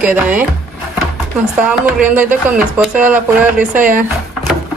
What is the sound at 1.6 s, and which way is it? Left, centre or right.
Speech, centre.